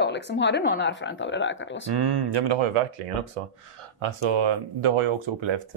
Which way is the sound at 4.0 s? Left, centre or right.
Right.